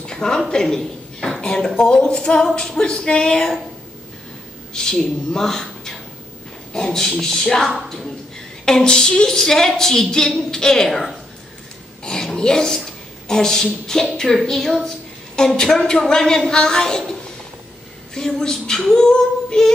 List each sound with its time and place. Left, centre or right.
0.0 s a woman's voice: centre
4.7 s a woman's voice: centre
6.7 s a sound: centre
7.1 s a woman's voice: centre
18.1 s a woman's voice: centre